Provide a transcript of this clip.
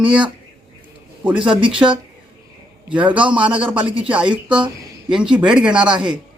Police अधीक्षक, जळगाव महानगरपालिकेचे आयुक्त यांची भेट घेणार आहे.